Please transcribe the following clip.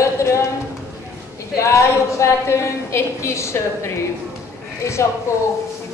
Vödröm, egy vályogvetőm, egy kis söprűm. És akkor.